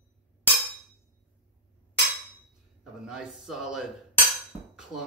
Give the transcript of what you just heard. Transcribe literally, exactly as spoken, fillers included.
Have a nice solid clunk.